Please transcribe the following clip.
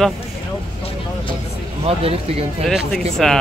מ'האט די ריכטיגע intentions. די ריכטיגע צייט.